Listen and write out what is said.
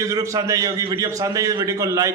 ज़रूर पसंद आई होगी। वीडियो पसंद आई तो वीडियो को लाइक।